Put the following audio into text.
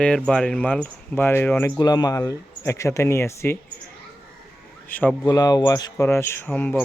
বাড়ির মাল, বাড়ির অনেকগুলা মাল একসাথে নিয়ে আসছি, সবগুলা ওয়াশ করা সম্ভব।